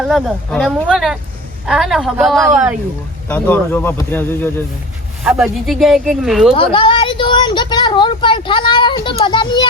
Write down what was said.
અલગ અને હું હે ને આ હે ને હગાવાળી. તા તો આનો જોબા ભત્રીજા જોજો જોજો. આ બધી જગ્યાએ એક એક મેળવો પડે. હગાવાળી તો હોય ને તો પેલા રોડ ઉપર ઉઠા લાવે ને તો મજા નહીં.